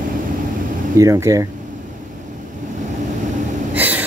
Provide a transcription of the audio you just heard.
You don't care?